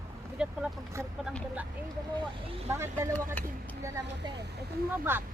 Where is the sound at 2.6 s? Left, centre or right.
Centre.